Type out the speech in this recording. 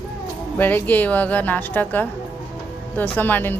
ಬೆಳಗ್ಗೆ ಇವಾಗ ನಾಷ್ಟಕ್ಕೆ ದೋಸೆ ಮಾಡೀನಿ.